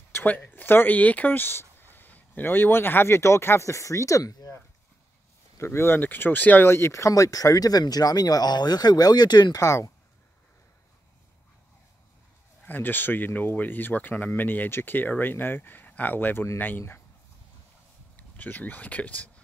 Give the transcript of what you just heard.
30 acres. You know, you want to have your dog have the freedom. Yeah. But really under control. See how like you become like proud of him, do you know what I mean? You're like, oh, look how well you're doing, pal. And just so you know, he's working on a mini educator right now at level 9, which is really good.